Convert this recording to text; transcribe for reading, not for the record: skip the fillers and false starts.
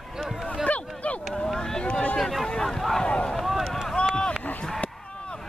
Go, go, go!